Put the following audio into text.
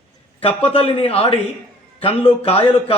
కప్పతల్లిని ఆడి కండ్లు కాయలు.